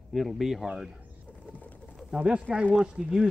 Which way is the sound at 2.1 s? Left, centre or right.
Centre.